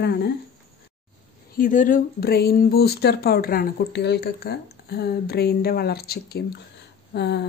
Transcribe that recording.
ആണ്. ഇതൊരു brain booster പൗഡറാണ്. കുട്ടികൾക്കൊക്കെ ബ്രെയിനിന്റെ വളർച്ചയ്ക്കും.